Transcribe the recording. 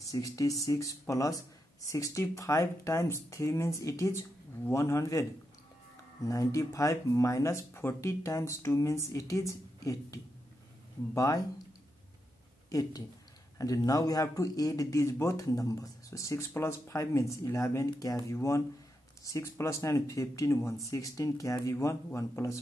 66 plus 65 times 3 means it is 195 minus 40 times 2 means it is 80 by 18. And now we have to add these both numbers. So 6 plus 5 means 11, carry 1, 6 plus 9 15, 1 16, carry 1, 1 plus